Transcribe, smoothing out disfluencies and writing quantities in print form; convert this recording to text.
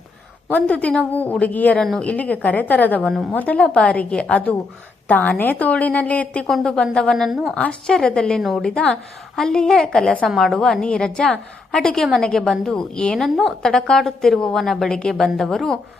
ಒಂದು ದಿನವೂ ಹುಡುಗಿಯರನ್ನು ಇಲ್ಲಿಗೆ ಕರೆತರದವನು ಮೊದಲ ಬಾರಿಗೆ ಅದು ತಾನೇ ತೋಳಿನಲ್ಲಿ ಎತ್ತಿಕೊಂಡು ಬಂದವನನ್ನು ಆಶ್ಚರ್ಯದಲ್ಲಿ ನೋಡಿದ ಅಲ್ಲಿಯೇ ಕೆಲಸ ಮಾಡುವ ನೀರಜ ಅಡುಗೆ ಮನೆಗೆ ಬಂದು ಏನನ್ನೋ ತಡಕಾಡುತ್ತಿರುವವನ ಬಳಿಗೆ ಬಂದವರು.